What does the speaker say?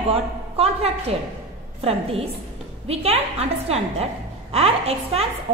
Got contracted. From this, we can understand that air expands.